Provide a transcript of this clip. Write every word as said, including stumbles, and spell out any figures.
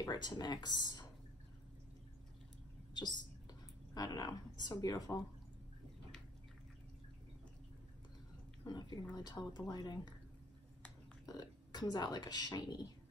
Favorite to mix. Just, I don't know, it's so beautiful. I don't know if you can really tell with the lighting, but it comes out like a shiny.